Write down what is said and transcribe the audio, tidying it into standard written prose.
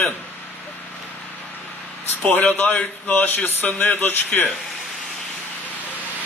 Споглядають наші сини, дочки.